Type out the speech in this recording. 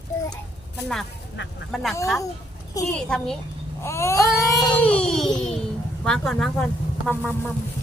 มันหนัก หนัก มันหนักครับ พี่ทำงี้เอ้ย วางก่อนวางก่อนมัมมัมมัม